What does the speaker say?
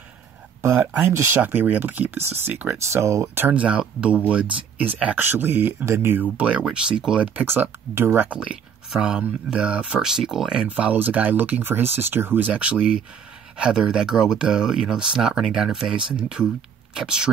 But I'm just shocked they were able to keep this a secret. So it turns out The Woods is actually the new Blair Witch sequel. It picks up directly from the first sequel and follows a guy looking for his sister, who is actually Heather, that girl with the, you know, the snot running down her face and who kept